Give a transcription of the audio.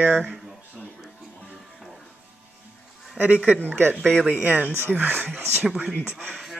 Here. Eddie couldn't get Bailey in. She wouldn't.